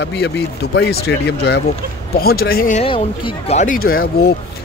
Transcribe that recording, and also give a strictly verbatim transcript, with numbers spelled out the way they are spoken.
अभी अभी Dubai stadium जो है वो पहुंच रहे हैं। उनकी गाड़ी जो है वो।